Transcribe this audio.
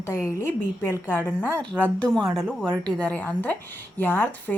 ಅಂತ ಹೇಳಿ BPL ಕಾರ್ಡನ್ನು ರದ್ದು ಮಾಡಲು ಹೊರಟಿದ್ದಾರೆ. ಅಂದರೆ ಯಾರ್ದು.